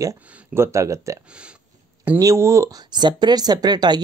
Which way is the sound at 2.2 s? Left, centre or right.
Right.